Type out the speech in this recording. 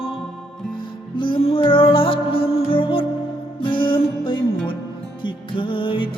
ลืมรักลืมรสลืมไปหมดที่เคย